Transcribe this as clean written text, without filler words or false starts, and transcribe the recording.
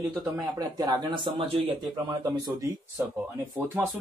તો તમે આપણે અત્યારે આગળના સમમાં જોઈ ગયા તે પ્રમાણે તમે શોધી શકો. અને ફોર્થમાં શું?